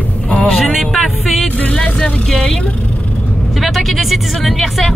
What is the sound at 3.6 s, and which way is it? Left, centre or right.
Speech, centre.